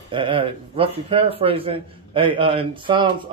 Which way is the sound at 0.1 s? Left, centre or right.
Centre.